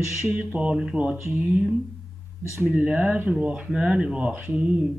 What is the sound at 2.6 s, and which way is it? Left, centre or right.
Speech, centre.